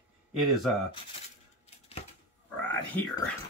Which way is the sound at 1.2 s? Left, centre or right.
Centre.